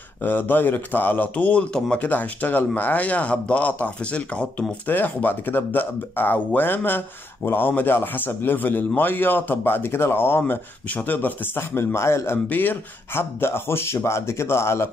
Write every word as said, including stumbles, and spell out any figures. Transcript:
Direct على طول. طب ما كده هيشتغل معايا، هبدا اقطع في سلك، أحط مفتاح، وبعد كده ابدا عوامه، والعوامه دي على حسب level المية. طب بعد كده العوامه مش هتقدر تستحمل معايا الامبير، هبدا أخش بعد كده على.